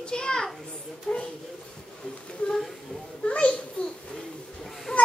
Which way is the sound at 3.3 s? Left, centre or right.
Left.